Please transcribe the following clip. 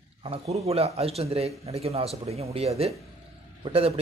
ஆனால் குறுக்குல ஹரிச்சந்திரை நினைக்கணும்னு ஆசைப்படுவீங்க, முடியாது. விட்டதை.